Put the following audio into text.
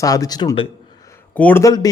സാധിച്ചിട്ടുണ്ട്. കൂടുതൽ.